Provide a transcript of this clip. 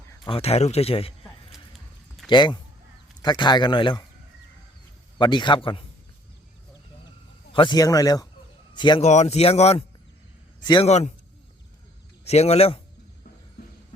อ๋อ ถ่ายรูปเฉยๆ แจง ทักทายกันหน่อยเร็ว สวัสดีครับก่อน ขอเสียงหน่อยเร็ว เสียงก่อน เสียงก่อน เสียงก่อน เสียงก่อนเร็ว